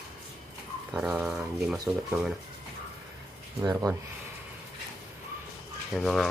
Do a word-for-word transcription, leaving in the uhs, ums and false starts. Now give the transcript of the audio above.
Para hindi masugat yung ano, yung aircon. Yan mga.